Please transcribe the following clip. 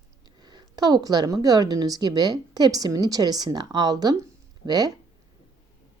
Tavuklarımı gördüğünüz gibi tepsimin içerisine aldım ve